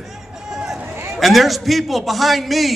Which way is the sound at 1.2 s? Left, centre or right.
Centre.